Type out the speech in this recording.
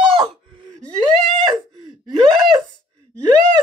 Yes! Yes! Yes!